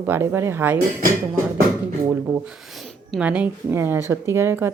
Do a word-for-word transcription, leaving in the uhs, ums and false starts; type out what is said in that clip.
বারে বারে হাই উঠছে, তোমাদের কি বলবো, মানে সত্যিকারের কথা।